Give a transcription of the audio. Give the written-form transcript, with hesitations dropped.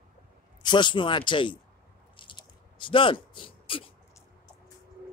Trust me when I tell you. It's done.